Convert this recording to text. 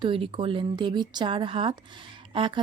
তৈরি করলেন। দেবীর চার হাত, এক।